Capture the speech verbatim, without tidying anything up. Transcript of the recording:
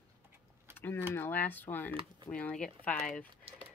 And then the last one, we only get five.